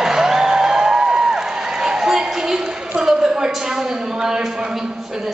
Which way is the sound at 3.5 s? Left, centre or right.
Centre.